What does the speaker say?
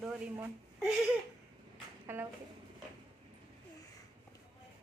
Doraemon. Hello.